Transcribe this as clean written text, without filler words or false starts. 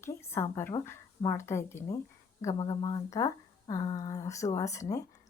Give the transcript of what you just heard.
ಸಾಂಬಾರು ಮಾಡ್ತಾಯಿದ್ದೀನಿ. ಘಮ ಘಮ ಅಂತ ಸುವಾಸನೆ.